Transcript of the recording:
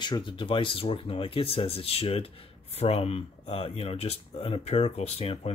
Sure the device is working like it says it should from just an empirical standpoint.